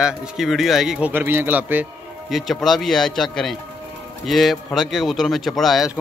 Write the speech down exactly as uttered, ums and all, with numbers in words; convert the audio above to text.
इसकी वीडियो आएगी खोखर भी है क्लब पे। ये चपड़ा भी है, चेक करें, ये फड़क के कबूतरों में चपड़ा है इसको।